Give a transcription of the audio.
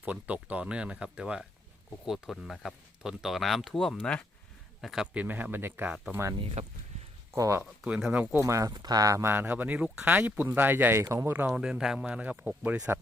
ฝนตกต่อเนื่องนะครับ แต่ว่าโกโก้ทนนะครับ ทนต่อน้ำท่วมนะครับเป็นไหมฮะบรรยากาศประมาณนี้ครับ ก็ตัวเองทำโก้มาพามานะครับ วันนี้ลูกค้าญี่ปุ่นรายใหญ่ของพวกเราเดินทางมานะครับ6บริษัท